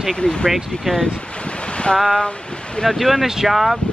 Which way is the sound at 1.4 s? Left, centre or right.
Left.